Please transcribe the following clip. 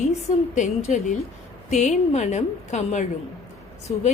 வீசும் தென்றலில் தேன்மணம் கமழும். சுவை.